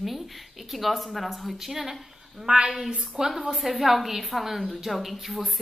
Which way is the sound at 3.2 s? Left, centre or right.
Centre.